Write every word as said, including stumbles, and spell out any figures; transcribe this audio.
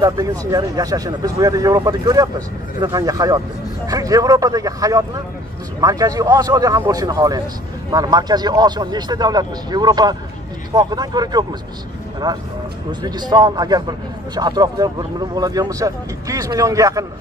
Singari yashashini biz bu yerda Yevropada ko'ryapmiz, shunaqangi hayotni. Shu Yevropadagi hayotni biz Markaziy Osiyoda ham bo'lishini xohlaymiz. Mana Markaziy Osiyo nechta davlatmiz? Yevropa Ittifoqidan ko'ra ko'pmiz biz. Mana O'zbekiston agar bir o'sha atrofida bir million bo'ladigan bo'lsa, ikki yuz millionga yaqin.